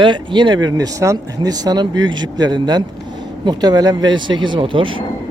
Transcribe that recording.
Ve yine bir Nissan. Nissan'ın büyük ciplerinden. Muhtemelen V8 motor.